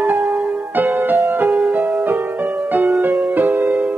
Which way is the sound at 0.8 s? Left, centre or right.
Right.